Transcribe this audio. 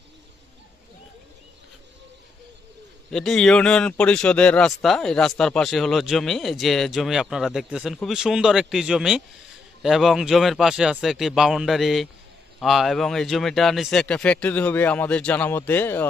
এটি ইউনিয়ন পরিষদের রাস্তা। এই রাস্তার পাশে হলো জমি। এই যে জমি আপনারা দেখতেছেন, খুবই সুন্দর একটি জমি এবং জমির পাশে আছে একটি বাউন্ডারি, এবং এই জমিটা নিচে একটা ফ্যাক্টরি হবে আমাদের জানা মতে।